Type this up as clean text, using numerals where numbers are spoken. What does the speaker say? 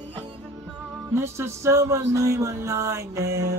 Nasa sama na.